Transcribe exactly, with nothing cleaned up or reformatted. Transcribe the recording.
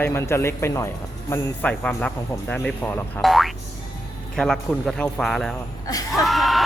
มันจะเล็กไปหน่อยครับ มันใส่ความรักของผมได้ไม่พอหรอกครับ แค่รักคุณก็เท่าฟ้าแล้ว